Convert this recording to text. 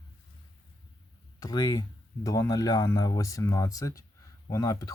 3 2 0 на 18. Вона підходить.